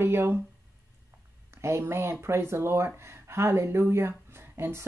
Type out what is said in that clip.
Audio. Amen. Praise the Lord. Hallelujah. And so